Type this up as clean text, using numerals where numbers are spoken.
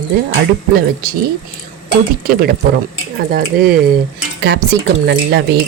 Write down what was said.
அடுப்பில் வச்சு கொதிக்க விட போகிறோம். அதாவது கேப்சிகம் நல்லா.